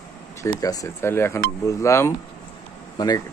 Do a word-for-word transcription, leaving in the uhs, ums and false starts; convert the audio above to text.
ঠিক আছে, তাহলে এখন বুঝলাম মানে।